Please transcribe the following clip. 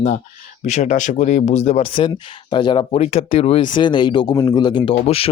না। বিষয়টা আশা করি বুঝতে পারছেন। তাই যারা পরীক্ষার্থী রয়েছেন, এই ডকুমেন্টগুলো কিন্তু অবশ্যই।